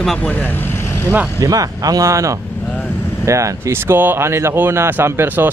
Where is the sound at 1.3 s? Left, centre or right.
Right.